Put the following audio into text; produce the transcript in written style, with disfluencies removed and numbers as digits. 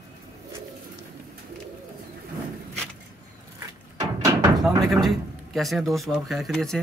अस्सलाम वालेकुम जी, कैसे हैं दोस्त? आप खैर खैरियत से?